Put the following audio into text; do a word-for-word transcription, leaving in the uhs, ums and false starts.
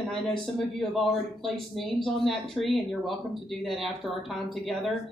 And I know some of you have already placed names on that tree, and you're welcome to do that after our time together.